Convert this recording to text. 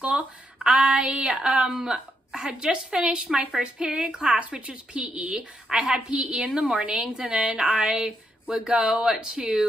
I had just finished my first period class, which was PE. I had PE in the mornings, and then I would go to